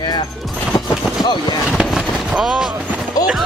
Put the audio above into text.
Yeah. Oh, yeah. Oh. Oh.